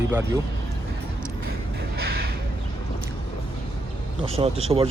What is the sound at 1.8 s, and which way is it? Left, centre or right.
Music, right.